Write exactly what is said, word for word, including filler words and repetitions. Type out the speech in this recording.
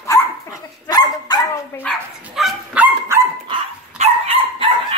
Trying to follow me.